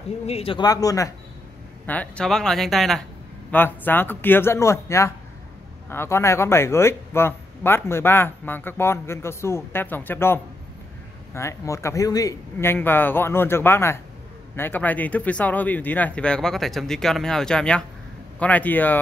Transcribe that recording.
Hữu nghị cho các bác luôn này. Đấy, cho bác là nhanh tay này. Vâng, giá cực kỳ hấp dẫn luôn nhá. Con này con 7GX, vâng, bát 13, màng carbon, gân cao su, tép dòng chép đom. Đấy, một cặp hữu nghị nhanh và gọn luôn cho các bác này. Đấy, cặp này thì hình thức phía sau nó hơi bị một tí này, thì về các bác có thể chấm tí keo 52 cho em nhá. Con này thì.